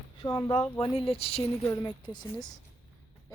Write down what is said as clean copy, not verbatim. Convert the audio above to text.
Şu anda vanilya çiçeğini görmektesiniz.